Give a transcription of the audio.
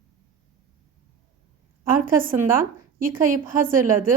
Arkasından yıkayıp hazırladığım